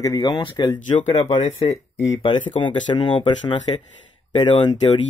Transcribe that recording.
Que digamos que el Joker aparece y parece como que es el nuevo personaje, pero en teoría.